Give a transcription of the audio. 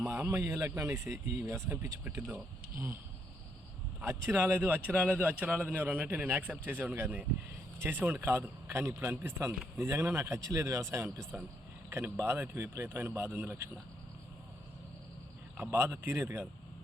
మా అమ్మ ఏ లగ్నాన్ని ఈ వ్యవసాయం పిచ్చి పట్టిద్దో, అచ్చి రాలేదు అచ్చి రాలేదు అచ్చి రాలేదు అని ఎవరు అన్నట్టు నేను యాక్సెప్ట్ చేసేవాడిని, కానీ చేసేవాడిని కాదు. కానీ ఇప్పుడు అనిపిస్తుంది నిజంగానే నాకు అచ్చి లేదు వ్యవసాయం అనిపిస్తుంది. కానీ బాధ అయితే విపరీతమైన బాధ ఉంది లక్షణ. ఆ బాధ తీరేది కాదు.